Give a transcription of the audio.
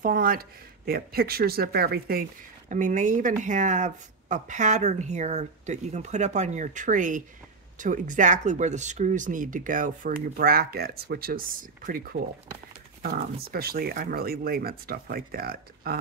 Font. They have pictures of everything. I mean, they even have a pattern here that you can put up on your tree to exactly where the screws need to go for your brackets, which is pretty cool. Especially I'm really lame at stuff like that.